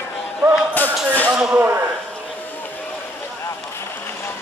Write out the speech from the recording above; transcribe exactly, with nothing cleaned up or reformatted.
Van F C Ammersoyen.